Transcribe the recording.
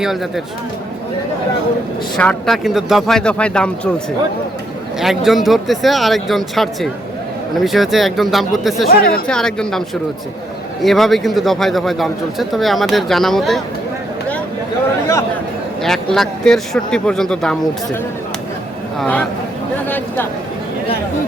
জাতের ষাটটা কিন্তু দফায় দফায় দাম চলছে, একজন ধরতেছে আরেকজন ছাড়ছে। মানে বিষয় হচ্ছে একজন দাম করতেছে সরে যাচ্ছে, আরেকজন দাম শুরু হচ্ছে, এভাবে কিন্তু দফায় দফায় দাম চলছে। তবে আমাদের জানা মতে 1,63,000 পর্যন্ত দাম উঠছে।